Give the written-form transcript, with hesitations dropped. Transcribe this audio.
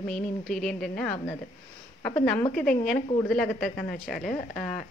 Main ingredient തന്നെ ആവുന്നത്. അപ്പം നമുക്കിതെങ്ങനെ കൂടുതൽ അകത്താക്കാന്ന് വെച്ചാൽ,